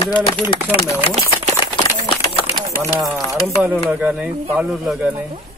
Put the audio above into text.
మందిరాలకు కూడా ఇచ్చాం మేము. మన అరంపాలెంలో కానీ తాళ్ళూరులో కానీ.